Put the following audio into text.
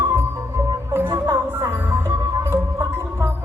ผมชื่อตองสา มาขึ้นเฝ้า